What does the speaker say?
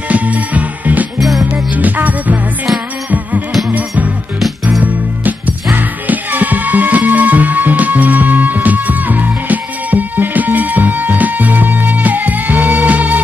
Ain't gonna let you out of my sight.